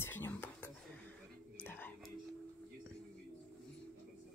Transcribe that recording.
Свернем бок. Давай.